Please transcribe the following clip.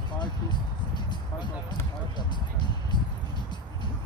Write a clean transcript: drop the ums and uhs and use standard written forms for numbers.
5-2. 5 5.